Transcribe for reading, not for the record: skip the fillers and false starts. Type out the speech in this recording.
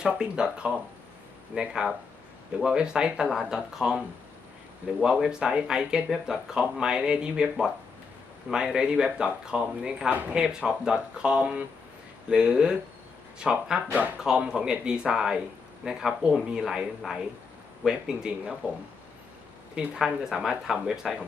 Shopping.com นะครับ หรือว่าเว็บไซต์ตลาด .com หรือว่าเว็บไซต์ igetweb.com myreadyweb.com นะครับ tepshop.com หรือ shopup.com ของ Net Design นะครับ โอ้ มีหลายหลายเว็บจริงๆครับผม ที่ท่านจะสามารถทำเว็บไซต์ของ